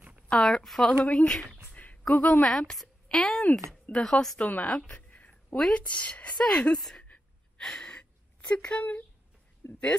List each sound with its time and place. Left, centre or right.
0.3 s a woman's voice: centre
0.8 s speech: left
1.2 s speech: centre
1.8 s a sound: left
2.4 s a woman's voice: centre
4.4 s a sound: left
5.7 s speech: left
6.3 s speech: centre
7.0 s a sound: left
9.6 s speech: left